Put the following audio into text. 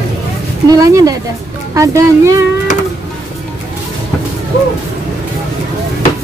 Nilainya enggak ada. Adanya.